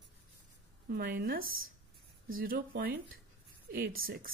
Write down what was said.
minus 0.86.